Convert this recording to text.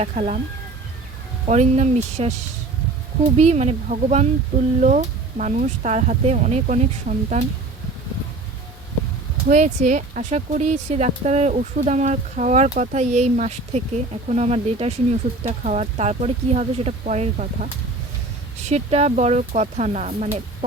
দেখালাম। অরিন্দম বিশ্বাস খুবই মানে ভগবান তুল্য মানুষ, তার হাতে অনেক অনেক সন্তান হয়েছে। আশা করি সে ডাক্তারের ওষুধ আমার খাওয়ার কথা এই মাস থেকে, এখনও আমার ডেট আসেনি ওষুধটা খাওয়ার, তারপরে কি হবে সেটা পরের কথা, সেটা বড় কথা না। মানে।